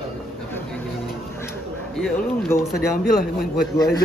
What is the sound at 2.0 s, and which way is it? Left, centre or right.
Speech, centre.